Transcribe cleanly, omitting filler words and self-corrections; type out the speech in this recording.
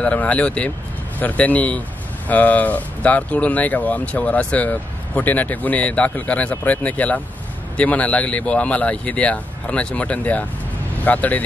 दरम्यान आले होते, तर त्यांनी दार तोडून नाही का बुवा आमच्यावर असं खोटे नाटे गुन्हे दाखल करण्याचा प्रयत्न केला. ते म्हणायला लागले, बुवा आम्हाला हे द्या, हरणाचे मटण द्या, कातडे.